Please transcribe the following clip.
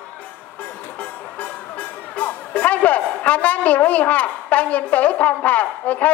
歹势，含咱立委吼担任第一通炮，会开。